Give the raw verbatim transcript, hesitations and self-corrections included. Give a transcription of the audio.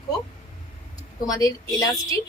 তোমাদের এলাস্টিক।